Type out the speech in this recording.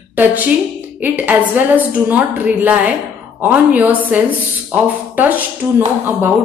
Touching it as well as do not rely on your sense of touch to know about.